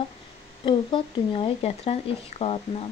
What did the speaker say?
övlad dünyaya gətirən ilk qadınam.